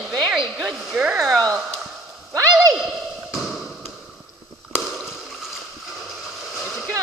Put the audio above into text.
Very good girl. Riley! Here she comes.